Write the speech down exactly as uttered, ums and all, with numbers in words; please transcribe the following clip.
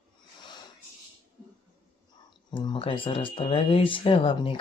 મકાઈ સરસ તળાઈ ગઈ છે. હવે આપણે.